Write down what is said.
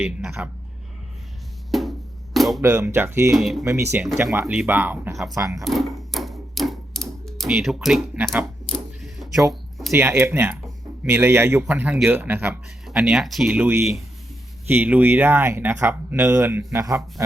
นะครับ โช้คเดิมจากที่ไม่มีเสียงจังหวะ rebound นะครับ ฟังครับ มีทุกคลิกนะครับ โช้ค CRF เนี่ยมีระยะยุบค่อนข้างเยอะนะครับ อันเนี้ยขี่ลุยได้นะครับ เนินนะครับ